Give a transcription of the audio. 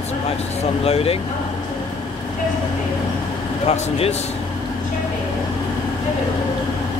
Nice unloading passengers.